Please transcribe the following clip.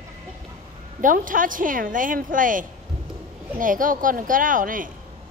Don't touch him, let him play. Này, có con cái đâu này.